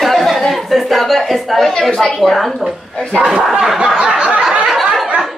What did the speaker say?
Se estaba evaporando.